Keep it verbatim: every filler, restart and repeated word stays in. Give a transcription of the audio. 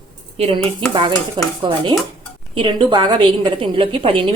ఈ రెండింటిని బాగా అయితే కలుపుకోవాలి. ఈ రెండు బాగా వేగిన తర్వాత ఇందులోకి పది.